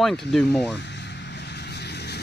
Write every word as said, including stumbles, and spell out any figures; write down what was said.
Going to do more.